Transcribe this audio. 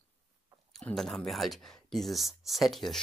Und dann haben wir halt dieses Set hier.